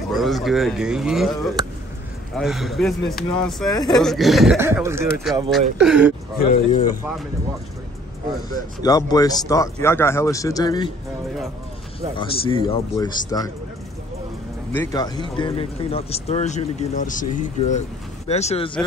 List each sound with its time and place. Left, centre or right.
0.1 s speech: centre
6.4 s speech: left
8.8 s a man's voice: centre
12.2 s a man's voice: centre
14.7 s speech: centre